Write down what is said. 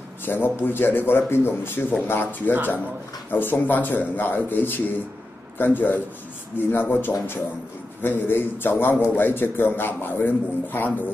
成個背脊你覺得邊度唔舒服，壓住一陣，又鬆翻出嚟壓咗幾次，跟住係練下個撞牆。譬如你就啱個位，隻腳壓埋嗰啲門框度。